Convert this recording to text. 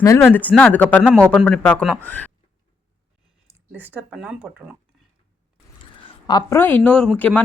Smell வந்துச்சுன்னா அதுக்கப்புறம் தான் நம்ம ஓப்பன் பண்ணி பார்க்கணும். டிஸ்டர்ப் பண்ணாமல் போட்டுடலாம். அப்புறம் இன்னொரு முக்கியமான